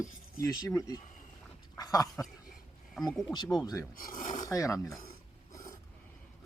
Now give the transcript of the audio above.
이 씹을 한번 꼭꼭 씹어보세요. 차이가 납니다.